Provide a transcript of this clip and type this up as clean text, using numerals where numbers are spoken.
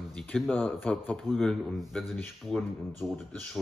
Die Kinder verprügeln und wenn sie nicht spuren und so, das ist schon.